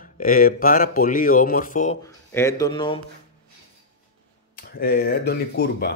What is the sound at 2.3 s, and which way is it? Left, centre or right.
Speech, centre.